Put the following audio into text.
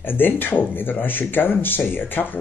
And then told me that I should go and see a couple